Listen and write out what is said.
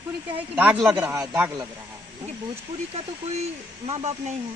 क्या है कि दाग लग रहा है, दाग लग रहा है। कि भोजपुरी का तो कोई माँ बाप नहीं है।